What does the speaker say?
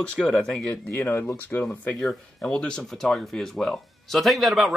Looks good. I think it looks good on the figure, and we'll do some photography as well. So I think that about